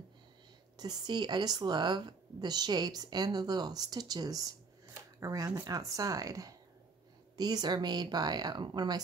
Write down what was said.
To see, I just love the shapes and the little stitches around the outside. These are made by one of my